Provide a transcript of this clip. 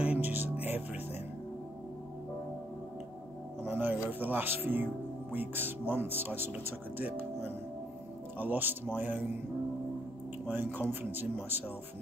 Changes everything. And I know over the last few weeks, months, I sort of took a dip and I lost my own confidence in myself. And